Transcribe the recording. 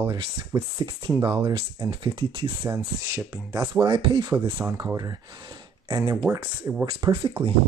with $16.52 shipping. That's what I paid for this Oncoder. And it works. It works perfectly.